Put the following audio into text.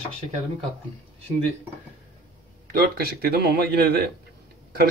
Şekerimi kattım. Şimdi 4 kaşık dedim ama yine de.